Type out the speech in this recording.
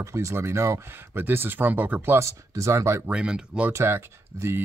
Please let me know. But this is from Boker Plus, designed by Raymond Lhotak. The